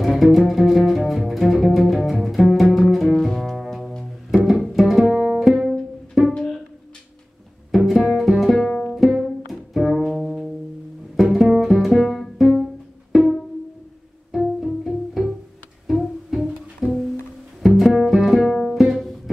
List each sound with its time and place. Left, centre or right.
0.0 s music: centre
1.8 s double bass: centre
4.5 s pizzicato: centre
7.7 s music: centre
8.6 s music: centre
8.9 s music: centre
13.1 s pizzicato: centre
14.3 s music: centre